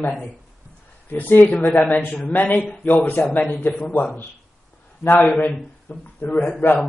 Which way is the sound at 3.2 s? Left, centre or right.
Centre.